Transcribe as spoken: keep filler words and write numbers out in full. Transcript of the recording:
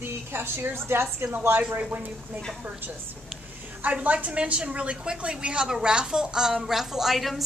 The cashier's desk in the library when you make a purchase. I would like to mention really quickly, we have a raffle, um, raffle items.